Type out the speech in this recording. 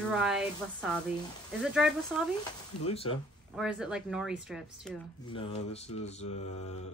Dried wasabi. Is it dried wasabi? I believe so. Or is it like nori strips too? No, this is.